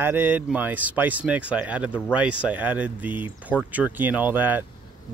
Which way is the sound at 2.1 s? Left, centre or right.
Centre.